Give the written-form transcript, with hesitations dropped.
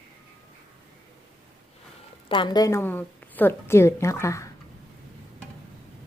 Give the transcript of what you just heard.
ตามด้วยนมสดจืดนะคะ